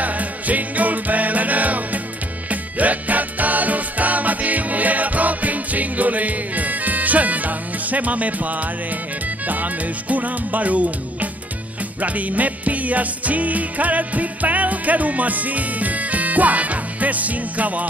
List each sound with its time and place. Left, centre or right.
0.0 s music: right